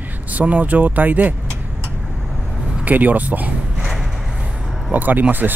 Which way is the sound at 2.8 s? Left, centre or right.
Right.